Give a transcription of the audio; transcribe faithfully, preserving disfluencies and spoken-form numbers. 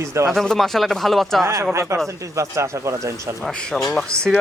তাদের মতো মাশাআল্লাহ একটা ভালো বাচ্চা আশা করা দরকার। পার্সেন্টেজ বাচ্চা আশা করা যায় ইনশাআল্লাহ। মাশাআল্লাহ। সিরিয়াল।